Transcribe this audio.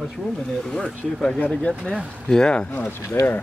Much room in there to work. See if I got to get in there? Yeah. No, it's a bear.